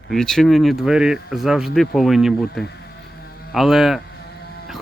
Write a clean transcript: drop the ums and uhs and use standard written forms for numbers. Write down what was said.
Відчинені двері завжди повинні бути. Але.